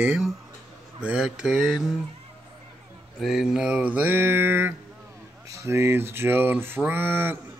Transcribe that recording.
Back to Aiden. Aiden over there. Sees Joe in front.